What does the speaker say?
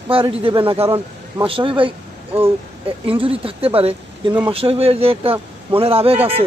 Priority দেবে না, কারণ মাশরাফি ভাই ও ইনজুরি থাকতে পারে, কিন্তু মাশরাফি ভাইয়ের যে একটা মনের আবেগ আছে।